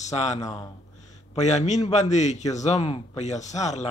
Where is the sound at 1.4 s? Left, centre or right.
Left.